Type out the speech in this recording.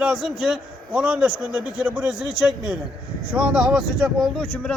Lazım ki 10-15 günde bir kere bu rezili çekmeyelim. Şu anda hava sıcak olduğu için biraz